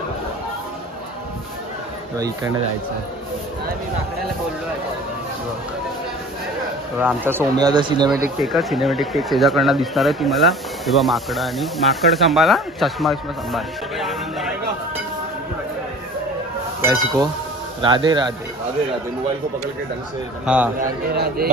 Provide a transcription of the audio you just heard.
तेव्हा इकडनं जायचं आहे. तेव्हा आमचा सोम्याचा cinematic take, cinematic take त्याच्याकडनं दिसणार आहे तुम्हाला. तेव्हा माकडं आणि माकड सांभाळा, चष्मा विष्मा सांभाळ. Let's go. Radhe Radhe. Radhe Radhe. Mobile को पकड़ के ढंग से. हाँ.